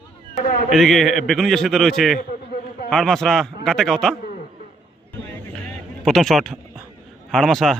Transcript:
এদিকে বেগুনি জার্সিতে রয়েছে হাড়মাসরা গাতে গাওতা। প্রথম শট হাড়মাসরা।